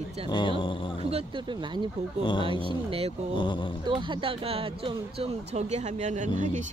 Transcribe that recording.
있잖아요. 그것들을 많이 보고 막 힘내고 또 하다가 좀 저기 하면은 하기.